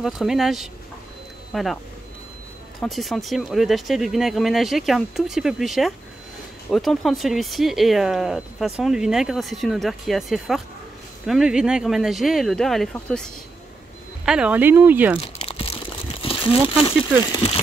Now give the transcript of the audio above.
Votre ménage. Voilà. 36 centimes au lieu d'acheter le vinaigre ménager qui est un tout petit peu plus cher. Autant prendre celui-ci et de toute façon le vinaigre c'est une odeur qui est assez forte. Même le vinaigre ménager, l'odeur elle est forte aussi. Alors les nouilles, je vous montre un petit peu.